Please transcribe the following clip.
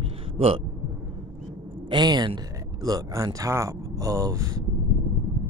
Look, and look, on top of